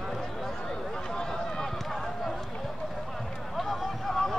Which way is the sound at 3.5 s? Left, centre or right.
Centre.